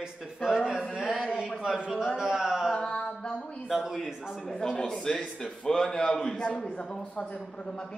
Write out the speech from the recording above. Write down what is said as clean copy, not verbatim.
A Estefânia, né? E com a ajuda da Luísa. Da Luísa. Então você, Estefânia, a Luísa. E a Luísa, vamos fazer um programa bem